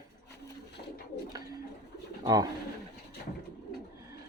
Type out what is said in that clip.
O.